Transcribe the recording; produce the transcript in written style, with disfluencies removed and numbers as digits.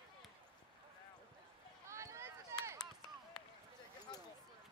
Come on, Elizabeth!